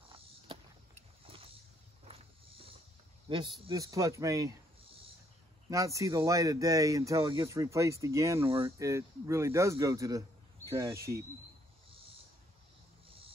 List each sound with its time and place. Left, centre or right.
1.2 s a sound: centre
3.3 s speech: centre
5.7 s speech: centre